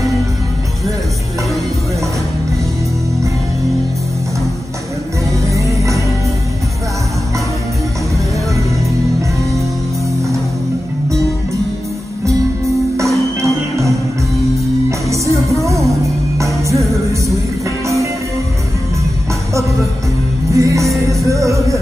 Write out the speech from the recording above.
Dressed in red and moaning cry. You see a broom gently sweeping up the pieces of your.